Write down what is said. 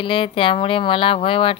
त्यामुळे मला भय वाटले.